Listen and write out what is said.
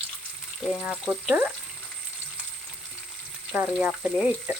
തേങ്ങാക്കൊത്ത്, കറിവേപ്പില ഇട്ട്.